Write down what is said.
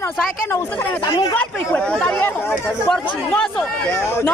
No sabe que no busca que le metamos un golpe, hijo de puta viejo, por chismoso. No.